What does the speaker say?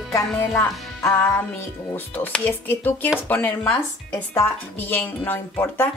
Canela a mi gusto. Si es que tú quieres poner más, está bien, no importa.